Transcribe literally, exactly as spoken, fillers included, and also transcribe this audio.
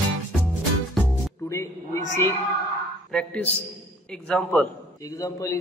Today we see practice example. Example.